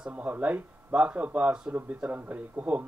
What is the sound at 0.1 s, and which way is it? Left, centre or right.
Speech, right.